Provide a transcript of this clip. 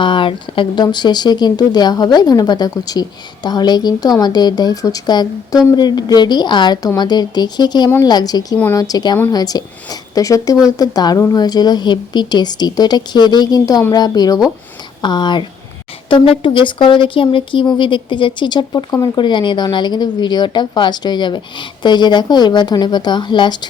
আর একদম শেষে কিন্তু দেওয়া হবে ধনেপাতা কুচি। তাহলে কিন্তু আমাদের দহি ফুচকা একদম রেডি। আর তোমাদের দেখে কেমন লাগছে, কি মনে হচ্ছে, কেমন হয়েছে? তো সত্যি বলতে দারুণ হয়েছিল, হেভি টেস্টি। তো এটা খেয়ে দিয়েই কিন্তু আমরা বেরোবো। আর তোমরা একটু গেস করো দেখি আমরা কি মুভি দেখতে যাচ্ছি, ঝটপট কমেন্ট করে জানিয়ে দাও, নাহলে কিন্তু ভিডিওটা ফাস্ট হয়ে যাবে। তো এই যে দেখো, এবার ধনেপাতা লাস্ট।